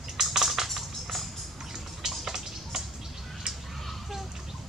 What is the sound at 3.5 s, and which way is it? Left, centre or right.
Fowl, right.